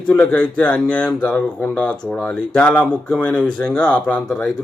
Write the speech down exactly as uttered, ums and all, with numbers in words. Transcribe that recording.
రైతులకైతే అన్యాయం జరగకుండా చూడాలి. చాలా ముఖ్యమైన విషయంగా ఆ ప్రాంత రైతులు.